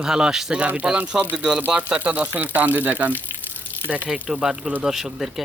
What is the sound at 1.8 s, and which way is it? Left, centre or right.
Speech, right.